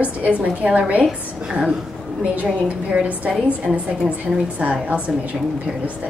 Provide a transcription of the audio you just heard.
First is Michaela Rakes, majoring in comparative studies, and the second is Henry Tsai, also majoring in comparative studies.